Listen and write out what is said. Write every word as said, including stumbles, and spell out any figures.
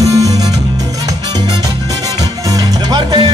De parte.